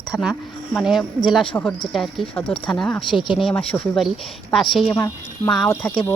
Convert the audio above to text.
থানা, মানে জেলা শহর যেটা আর কি, সদর থানা, সেইখানেই আমার শ্বশুরবাড়ি। পাশেই আমার মাও থাকে।